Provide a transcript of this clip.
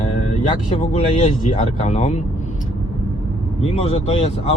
Jak się w ogóle jeździ Arkaną? Mimo że to jest